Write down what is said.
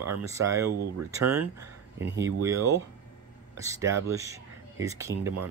Our Messiah will return and he will establish his kingdom on